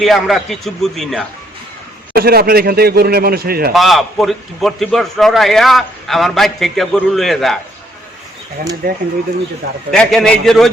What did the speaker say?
আমরা কিছু বুঝি না। বছর আপনার এখান থেকে গরু নেয় মানুষ? হ্যাঁ, প্রতি বছর আইয়া আমার বাইক থেকে গরু লয়ে যায়। এখানে দেখেন রোদের মধ্যে দাঁড়। দেখেন এই যে রোদ।